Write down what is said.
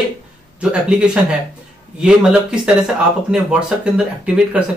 जो एप्लीकेशन है ये मतलब किस तरह से आप अपने व्हाट्सएप के अंदर एक्टिवेट कर सकते।